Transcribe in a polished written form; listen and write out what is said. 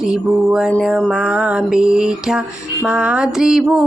ત્રિભુવનમાં બેઠા મા.